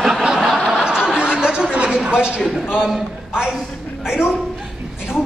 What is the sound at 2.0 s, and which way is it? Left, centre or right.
Speech, right.